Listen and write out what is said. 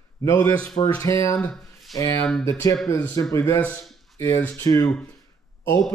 Know this firsthand, and the tip is simply this, is to open.